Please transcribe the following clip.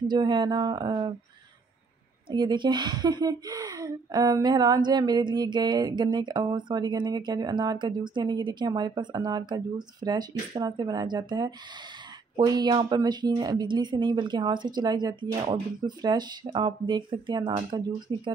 जो है ना, ये देखें मेहरान जो है मेरे लिए गए गन्ने का, सॉरी गन्ने का क्या, अनार का जूस लेने। ये देखिए हमारे पास अनार का जूस फ्रेश इस तरह से बनाया जाता है। कोई यहाँ पर मशीन बिजली से नहीं बल्कि हाथ से चलाई जाती है और बिल्कुल फ्रेश आप देख सकते हैं अनार का जूस निकल।